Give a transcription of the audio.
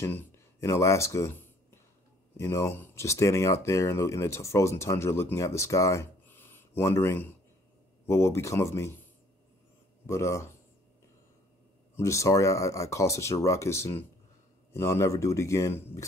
In Alaska, you know, just standing out there in the frozen tundra, looking at the sky, wondering what will become of me. But I'm just sorry I caused such a ruckus, and, you know, I'll never do it again.